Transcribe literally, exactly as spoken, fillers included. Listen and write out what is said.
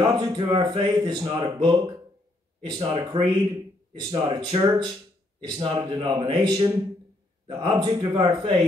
Object of our faith is not a book, it's not a creed, it's not a church, it's not a denomination. The object of our faith